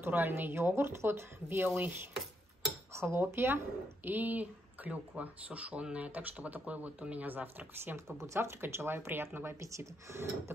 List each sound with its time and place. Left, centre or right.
0.0 s speech: right
2.9 s dishes: right
3.3 s speech: right
4.1 s speech: right
9.6 s speech: right